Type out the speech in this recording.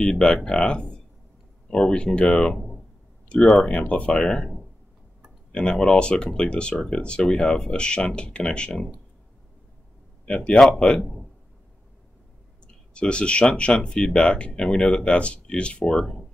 Feedback path, or we can go through our amplifier, and that would also complete the circuit. So we have a shunt connection at the output. So this is shunt-shunt feedback, and we know that that's used for